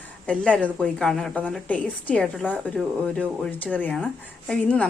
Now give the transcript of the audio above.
എല്ലാവരും അത് പോയി കാണണം കേട്ടോ. നല്ല ടേസ്റ്റി ആയിട്ടുള്ള ഒരു ഒഴിച്ചുകറിയാണ്. ഇന്ന്.